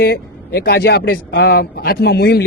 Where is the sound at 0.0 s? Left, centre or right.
Left.